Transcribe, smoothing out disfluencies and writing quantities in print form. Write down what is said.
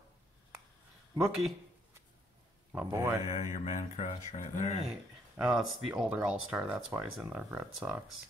Mookie. My boy. Yeah, your man crush right there. Hey. Oh, it's the older All-Star. That's why he's in the Red Sox.